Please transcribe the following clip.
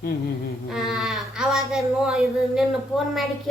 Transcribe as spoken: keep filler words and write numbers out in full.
ಹ್ಮ್ ಹ್ಮ್ ಹ್ಮ್ ಹ್ಮ್. ಆ, ಅವಾಗ ನೋ ಇದು ನಿನ್ನ ಫೋನ್ ಮಾಡಿ.